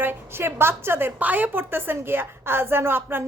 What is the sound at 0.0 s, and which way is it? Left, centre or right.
A woman's voice, right.